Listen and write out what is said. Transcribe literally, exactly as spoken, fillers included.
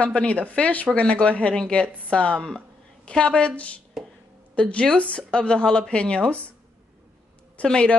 Accompany the fish, we're gonna go ahead and get some cabbage, the juice of the jalapenos, tomato.